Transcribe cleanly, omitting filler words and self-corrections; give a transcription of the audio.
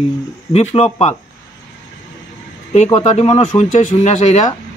বিপ্লব পাল এই কথাটি মনে শুনছে, শুনে সেইরা।